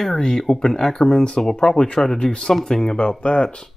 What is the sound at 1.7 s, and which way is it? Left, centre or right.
Speech, left.